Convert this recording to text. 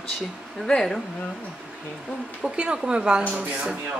È vero? Un pochino come Valnus.